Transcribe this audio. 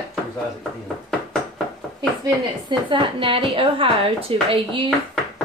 Where's Isaac Penn? He's been at Cincinnati, Ohio, to a youth.